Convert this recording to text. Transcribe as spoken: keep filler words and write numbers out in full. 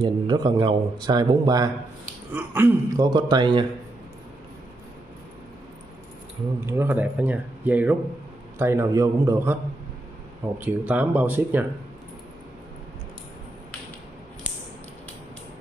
Nhìn rất là ngầu, size bốn mươi ba. Có cốt tay nha. Rất là đẹp đó nha. Dây rút, tay nào vô cũng được hết. một triệu tám bao ship nha.